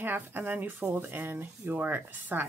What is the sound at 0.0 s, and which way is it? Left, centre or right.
Speech, right.